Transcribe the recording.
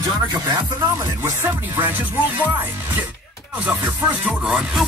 Doner Kebab phenomenon with 70 branches worldwide. Get pounds off your first order on